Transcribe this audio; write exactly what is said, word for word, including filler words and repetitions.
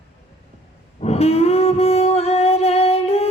ಹೂವು.